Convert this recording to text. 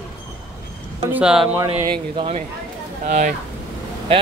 Sa morning, dito kami. Hi.